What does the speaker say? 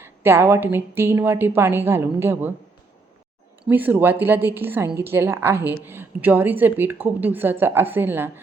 त्या वाटीने 3 वाटी पाणी घालून घ्यावं. मी सुरुवातीला देखील सांगितलेलं आहे, ज्वारीचं पीठ खूप दिवसाचं असेल ना.